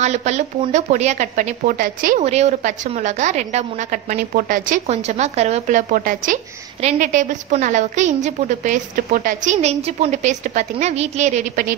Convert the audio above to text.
4 பல்லு பூண்டு பொடியாக கட் பண்ணி போட்டாச்சு. ஒரே ஒரு பச்சை மிளகா 2-3 கட் பண்ணி போட்டாச்சு. கொஞ்சமாக கருவேப்பிலை போட்டாச்சு. 2 டேபிள் ஸ்பூன் அளவுக்கு இஞ்சி பூண்டு பேஸ்ட் போட்டாச்சு. இந்த இஞ்சி பூண்டு பேஸ்ட் பார்த்தீங்கன்னா வீட்லேயே ரெடி பண்ணி.